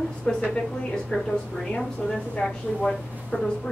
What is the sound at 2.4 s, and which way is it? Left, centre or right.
A woman's voice, centre.